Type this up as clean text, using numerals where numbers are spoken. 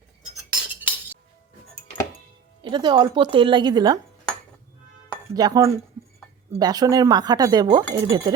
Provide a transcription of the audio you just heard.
এটাতে অল্প তেল লাগিয়ে দিলাম। যখন বেসনের মাখাটা দেব এর ভেতরে।